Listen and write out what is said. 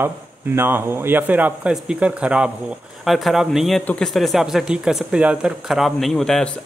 ना हो या फिर आपका स्पीकर ख़राब हो। अगर ख़राब नहीं है तो किस तरह से आप इसे ठीक कर सकते हैं। ज़्यादातर ख़राब नहीं होता है।